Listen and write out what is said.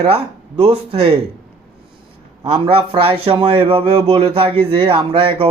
মেরা দোস্ত হে। আমরা প্রায় সময় এভাবেও বলে থাকি যে আমরা একে।